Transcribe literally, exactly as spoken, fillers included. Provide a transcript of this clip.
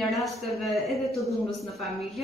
Rasteve edhe të dhunës në familje.